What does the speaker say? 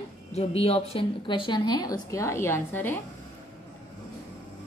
जो B option question है उसका ये आंसर है।